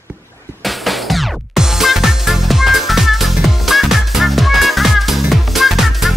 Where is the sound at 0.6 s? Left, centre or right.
Centre.